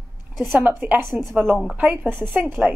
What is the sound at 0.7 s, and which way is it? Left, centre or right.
Speech, right.